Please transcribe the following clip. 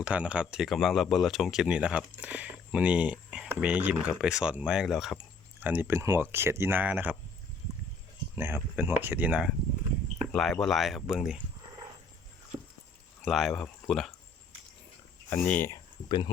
ทุกท่านนะครับ ที่กำลังรับเบิ่งรับชมคลิปนี้นะครับ มื้อนี้เมยิมกับไปสอนไม้แล้วครับ อันนี้เป็นหัวเขียดอีนานะครับ นะครับ เป็นหัวเขียดอีนา หลายบ่หลายครับเบื้องนี้ หลายบ่ครับพูดนะ อันนี้เป็น